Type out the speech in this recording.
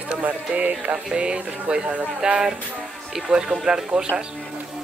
Tomar té, café, los puedes adoptar y puedes comprar cosas.